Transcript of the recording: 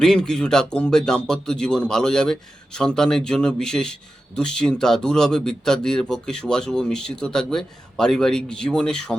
ঋণ কিছুটা কমবে, দাম্পত্য জীবন ভালো যাবে, সন্তানের জন্য বিশেষ দুশ্চিন্তা দূর হবে, বিদ্যার্থীদের পক্ষে শুভাশুভ মিশ্রিত থাকবে, পারিবারিক জীবনে।